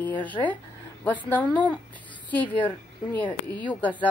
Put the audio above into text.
Реже, в основном в север, юго-западной.